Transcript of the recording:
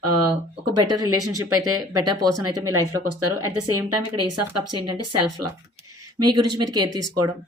ఒక better relationship అయితే, better person అయితే మీ లైఫ్లోకి వస్తారు. At the same time ఇక్కడ ace of cups ఏంటంటే సెల్ఫ్ లవ్. మీ గురించి మీరు కేర్ తీసుకోవడం.